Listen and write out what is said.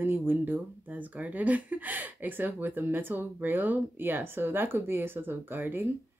Any window that's guarded except with a metal rail. Yeah, so that could be a sort of guarding.